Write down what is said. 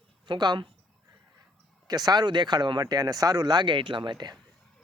શું કામ? કે સારું દેખાડવા માટે અને સારું લાગે એટલા માટે.